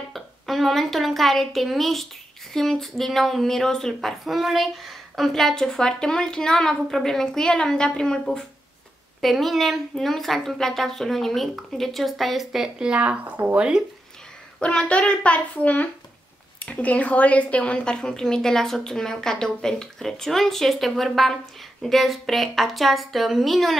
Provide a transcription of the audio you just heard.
În momentul în care te miști, simți din nou mirosul parfumului. Îmi place foarte mult, nu am avut probleme cu el, am dat primul puf pe mine, nu mi s-a întâmplat absolut nimic, deci ăsta este la haul. Următorul parfum din haul este un parfum primit de la soțul meu cadou pentru Crăciun și este vorba despre această minunată